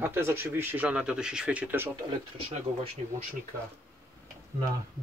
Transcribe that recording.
A to jest oczywiście zielona dioda się świeci też od elektrycznego właśnie włącznika na